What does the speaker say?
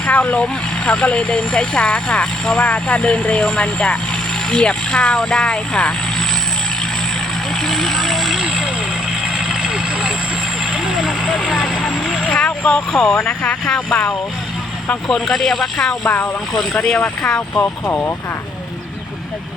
ข้าวล้มเขาก็เลยเดินช้าๆค่ะ เพราะว่าถ้าเดินเร็วมันจะเหยียบข้าวได้ค่ะ ข้าวกอขอนะคะ ข้าวเบา บางคนก็เรียกว่าข้าวเบา บางคนก็เรียกว่าข้าวกอขอค่ะ